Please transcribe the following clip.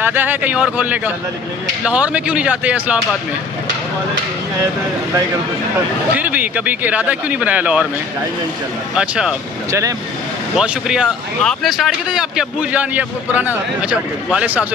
इरादा है कहीं और खोलने का? लाहौर में क्यों नहीं जाते या इस्लामाबाद में? फिर भी कभी के इरादा क्यों नहीं बनाया लाहौर में? अच्छा चलें, बहुत शुक्रिया। आपने स्टार्ट किया था या आपके अब्बू जान या पुराना? अच्छा, वालिद साहब से।